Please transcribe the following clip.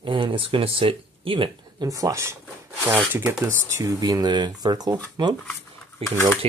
And it's going to sit even and flush. Now to get this to be in the vertical mode, we can rotate.